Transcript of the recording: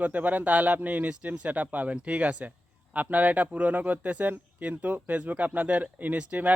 করতে পারেন, তাহলে আপনি ইনস্ট্রিম সেট পাবেন। ঠিক আছে, আপনারা এটা পূরণও করতেছেন, কিন্তু ফেসবুক আপনাদের ইনস্ট্রিম।